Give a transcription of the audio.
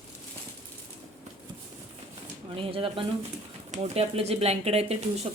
आणि ह्याच्यात आपण मोठे आपले जे ब्लँकेट आहेत ते ठेवू शकतो.